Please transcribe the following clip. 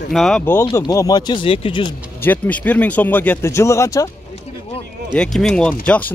А, болду. Могу Матиз 271 000 сомго кетти. Жылы канча? 2010. Жакшы.